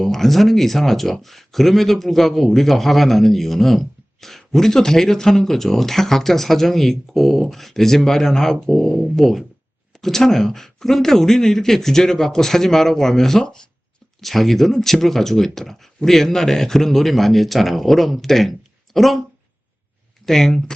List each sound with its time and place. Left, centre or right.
0.0 s speech: centre
14.2 s speech: centre
20.2 s speech: centre